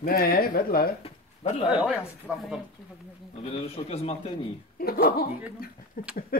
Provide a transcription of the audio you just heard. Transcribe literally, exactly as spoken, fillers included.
Ne, vedle. Vedle, jo, já si to tam potom. Aby nedošlo ke zmatení. No.